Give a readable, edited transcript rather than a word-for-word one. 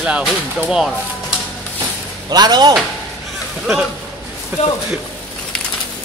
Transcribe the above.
Là Hùng trâu bò này. Có làm được không? Luôn.